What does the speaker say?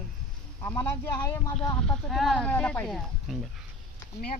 आम्हाला जे आहे माझ्या हक्काचं ते मला मिळायला पाहिजे. मी.